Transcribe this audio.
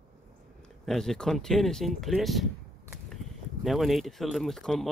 There's the containers in place. Now I need to fill them with compost.